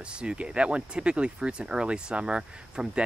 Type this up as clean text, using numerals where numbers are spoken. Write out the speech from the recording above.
Sugae. That one typically fruits in early summer from